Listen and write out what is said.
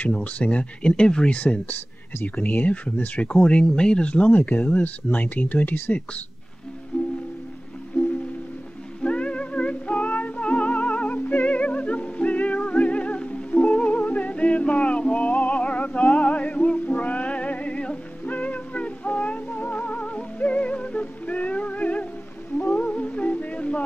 Singer in every sense, as you can hear from this recording made as long ago as 1926. Every time I feel the Spirit moving in my heart, I will pray. Every time I feel the Spirit moving in my